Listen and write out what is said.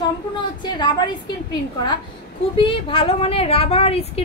সম্পূর্ণ হচ্ছে rubber skin print করা, খুবই ভালো মানে রাবার স্কিন।